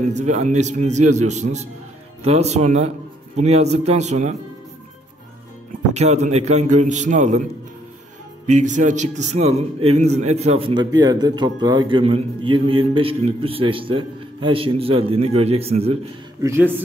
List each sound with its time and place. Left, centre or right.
0.1 s a man's voice: right
5.9 s a man's voice: right
8.5 s a man's voice: right
16.3 s speech: centre